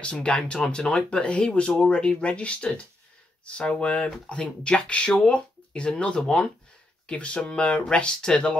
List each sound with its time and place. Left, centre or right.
0.0 s speech: left